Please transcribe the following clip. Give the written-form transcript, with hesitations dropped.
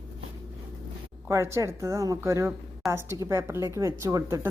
കുഴച്ചെടുത്തത് നമുക്കൊരു പ്ലാസ്റ്റിക് പേപ്പറിലേക്ക് വെച്ച് കൊടുത്തിട്ട്.